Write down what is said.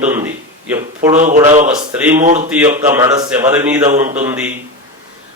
ఉంటుంది. ఎప్పుడూ కూడా ఒక స్త్రీమూర్తి యొక్క మనస్సు ఎవరి మీద ఉంటుంది?